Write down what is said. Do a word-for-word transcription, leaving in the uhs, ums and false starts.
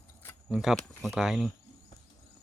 นี่ครับบักหลายหนึง